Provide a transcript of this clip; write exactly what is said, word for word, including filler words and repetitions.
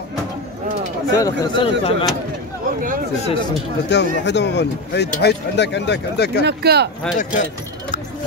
سير أخي، سير اطلع معاه. سير سير. حيد حيد حيد، عندك عندك عندك. نكا. هاي هاي.